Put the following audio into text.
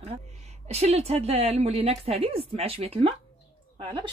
شللت هاد ال Moulinex هادي، زدت مع شوية الماء voilà باش.